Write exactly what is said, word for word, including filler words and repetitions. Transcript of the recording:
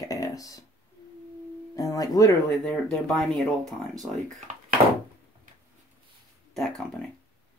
Ass. And like literally, they're they're by me at all times. Like that company.